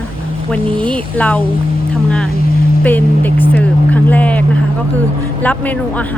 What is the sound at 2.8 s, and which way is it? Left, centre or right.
Speech, centre.